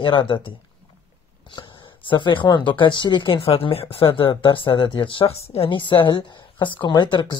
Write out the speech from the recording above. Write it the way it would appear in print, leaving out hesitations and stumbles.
إرادته. صافي اخوان، donc هادشي اللي كاين في هذا الدرس هذا ديال الشخص، يعني ساهل، خاصكم غير تركزوا.